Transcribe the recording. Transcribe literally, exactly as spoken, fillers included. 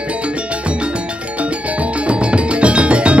(no speech)